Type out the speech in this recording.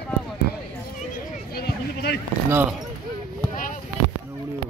ल। उड्यो।